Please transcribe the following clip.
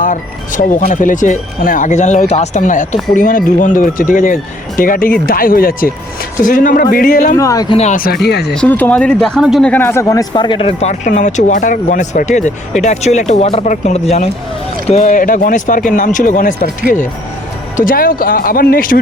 আর সব ওখানে ফেলেছে, মানে আগে জানলে হয়তো আসতাম না, এত পরিমাণে দুর্গন্ধ বেরোচ্ছে, ঠিক আছে, টেকাটেকি দায় হয়ে যাচ্ছে। তো সেই জন্য আমরা বেরিয়ে এলাম এখানে আসা, ঠিক আছে, শুধু তোমাদেরই দেখানোর জন্য এখানে আসা গণেশ পার্ক। এটার পার্কটার নাম হচ্ছে ওয়াটার গণেশ পার্ক, ঠিক আছে। এটা অ্যাকচুয়ালি একটা ওয়াটার পার্ক, তোমরা তো জানোই। তো এটা গণেশ পার্কের নাম ছিল গণেশ পার্ক, ঠিক আছে। তো যাই হোক, আবার নেক্সট।